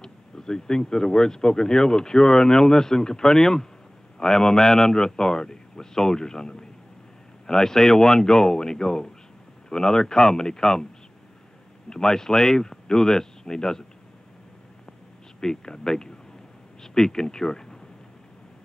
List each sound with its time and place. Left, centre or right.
0.0 s speech: left
11.9 s speech: centre
15.4 s speech: left